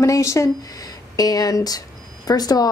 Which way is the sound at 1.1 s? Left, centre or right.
Left.